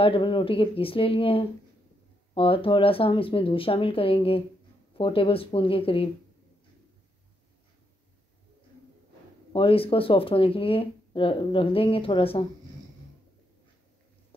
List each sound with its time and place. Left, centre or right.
0.0 s speech: centre
9.5 s speech: centre